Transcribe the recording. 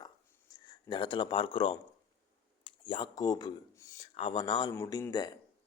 இந்த இடத்துல பார்க்கிறோம், யாக்கோபு அவனால் முடிந்த